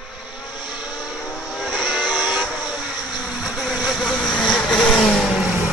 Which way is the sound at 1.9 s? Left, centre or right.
Centre.